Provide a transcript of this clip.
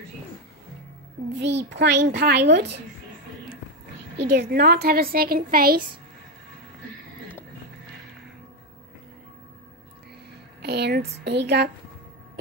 The plane pilot. He does not have a second face. And he got.